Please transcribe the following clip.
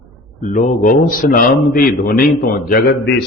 لوگوس نام دی دھنی توں جگت دی۔